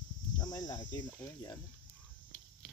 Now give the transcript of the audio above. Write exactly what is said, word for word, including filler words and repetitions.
Có mấy lời kia mà hướng dẫn.